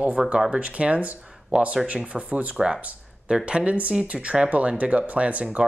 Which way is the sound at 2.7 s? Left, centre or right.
Right.